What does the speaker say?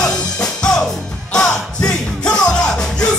O-R-G. Come on now. You.